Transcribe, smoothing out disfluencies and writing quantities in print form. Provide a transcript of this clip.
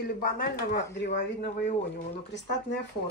Или банального древовидного эониума, но крестатная форма.